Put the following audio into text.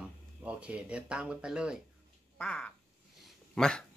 โอเค เดี๋ยวตามกันไปเลย ป้าบ มา